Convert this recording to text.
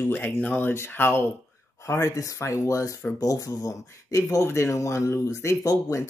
To acknowledge how hard this fight was for both of them. They both didn't want to lose. They both went